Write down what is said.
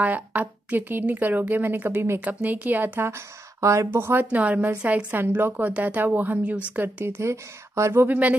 आप यकीन नहीं करोगे, मैंने कभी मेकअप नहीं किया था और बहुत नॉर्मल सा एक सनब्लॉक होता था, वो हम यूज़ करते थे और वो भी मैंने।